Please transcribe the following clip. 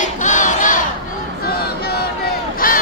가라!